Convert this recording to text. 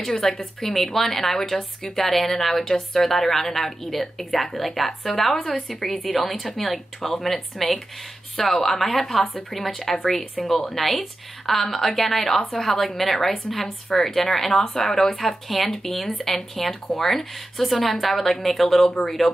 It was like this pre-made one, and I would just scoop that in and I would just stir that around and I would eat it exactly like that. So that was always super easy. It only took me like 12 minutes to make. So I had pasta pretty much every single night. Again, I'd also have like minute rice sometimes for dinner, and also I would always have canned beans and canned corn. So sometimes I would like make a little burrito.